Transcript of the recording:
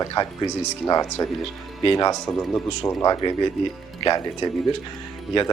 Kalp krizi riskini artırabilir. Beyin hastalığında bu sorunu agreve ilerletebilir. Ya da